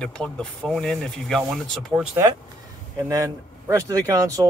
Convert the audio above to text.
To plug the phone in if you've got one that supports that. And then rest of the console.